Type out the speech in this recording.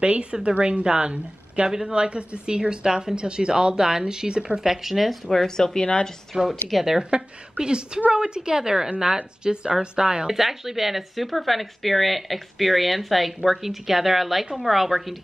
Base of the ring done. Gabby doesn't like us to see her stuff until she's all done. She's a perfectionist, where Sophie and I just throw it together. We just throw it together, and that's just our style. It's actually been a super fun experience, like working together. I like when we're all working together.